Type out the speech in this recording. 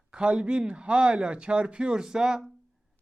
Kalbin hala çarpıyorsa.